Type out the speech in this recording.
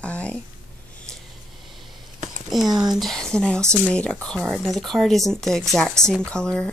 And then I also made a card. Now the card isn't the exact same color.